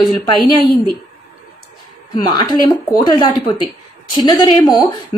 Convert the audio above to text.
రోజులు పైనే అయ్యింది. మాటలేమో కోటలు దాటిపోతాయి. చిన్నదొరేమో.